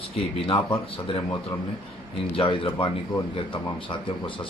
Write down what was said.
उसकी बिना पर सदर मोहतरम ने इन जावेद रब्बानी को, उनके तमाम साथियों को।